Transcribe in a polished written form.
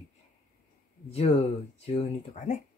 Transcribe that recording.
10、12とかね。